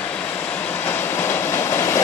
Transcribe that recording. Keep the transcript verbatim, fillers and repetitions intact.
(no speech)